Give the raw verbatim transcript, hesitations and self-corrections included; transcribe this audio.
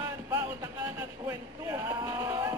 Pautakan at kwentuhan.